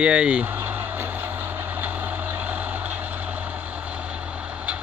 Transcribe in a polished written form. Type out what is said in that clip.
E aí?